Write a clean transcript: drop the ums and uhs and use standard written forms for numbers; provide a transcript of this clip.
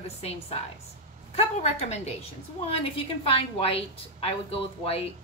The same size. Couple recommendations. One, if you can find white, I would go with white.